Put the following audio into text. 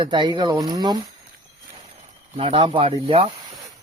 തൈകളൊന്നും നടാൻ പാടില്ല.